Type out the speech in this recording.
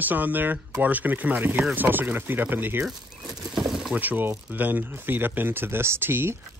On there, water's going to come out of here. It's also going to feed up into here, which will then feed up into this T.